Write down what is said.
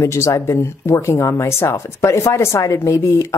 Images I've been working on myself. But if I decided maybe